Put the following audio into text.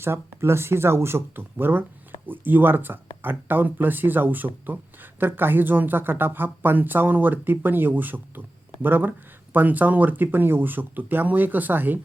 प्लसही जाऊ शकतो, बरोबर. URचा 58 प्लसही जाऊ शकतो. तर काही झोनचा कटऑफ हा 55वरती पण येऊ शकतो, बरोबर, 55वरती पण येऊ शकतो. त्यामुळे कसं आहे.